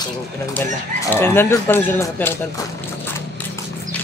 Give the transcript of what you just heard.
So, tinanggal na. Oo. Pero nandun pa rin sila nakatira, tol.